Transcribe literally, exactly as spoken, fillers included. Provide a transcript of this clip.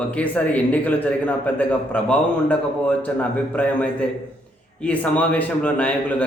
ఒకేసారి ఎన్నికలు జరిగినా పెద్దగా ప్రభావం ఉండకపోవచ్చన్న అభిప్రాయం అయితే ఈ సమావేశంలో నాయకులు.